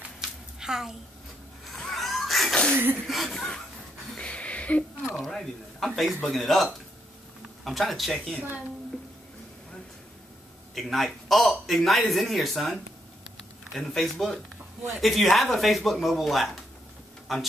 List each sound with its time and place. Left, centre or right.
0.6 s a woman's voice: centre
1.8 s a sound: centre
2.7 s speech: right
3.1 s a man's voice: centre
4.2 s a sound: centre
5.2 s a man's voice: centre
10.7 s a man's voice: centre